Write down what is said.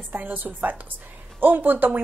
Está en los sulfatos. Un punto muy